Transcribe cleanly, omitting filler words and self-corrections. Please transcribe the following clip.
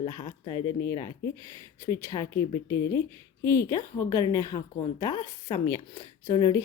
ಹಾಕ್ತಾಯಿದ್ದೆ. ನೀರು ಹಾಕಿ ಸ್ವಿಚ್ ಹಾಕಿ ಬಿಟ್ಟಿದ್ದೀನಿ. ಈಗ ಒಗ್ಗರಣೆ ಹಾಕುವಂಥ ಸಮಯ. ಸೊ ನೋಡಿ.